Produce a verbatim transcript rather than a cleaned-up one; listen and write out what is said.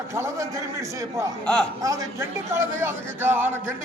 கலதை திரும்பிடுச்சு இப்ப. ஆ. அது கெண்டு கலதை, அதுக்கு க- ஆன கெண்டு.